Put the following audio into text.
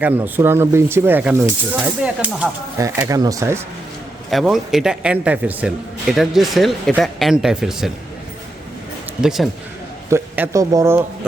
51, 94 ইঞ্চি বা 51 ইঞ্চি size, 51 half. হ্যাঁ, 51 size. এবং এটা এন টাইপের সেল, এটার যে সেল এটা এন টাইপের সেল, দেখছেন তো? এত বড়।